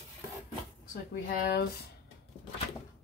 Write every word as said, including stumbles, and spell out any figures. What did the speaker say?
Looks like we have